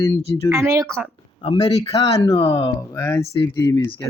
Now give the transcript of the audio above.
Amerikan. Americano. En sevdiğimiz. Gel.